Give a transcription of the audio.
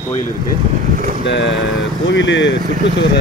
கோயில் இருக்குது. இந்த கோவில் சுற்றுச்சுவரை.